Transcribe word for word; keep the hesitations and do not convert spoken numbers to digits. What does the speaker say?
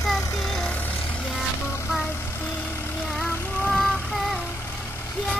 يا مقدم يا مؤخر. يا.